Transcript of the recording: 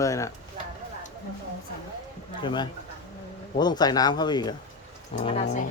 เลยนะ ใช่ไหม โหต้องใส่น้ำเข้าไปอีกอ่ะอ๋อ ธรรมดาใส่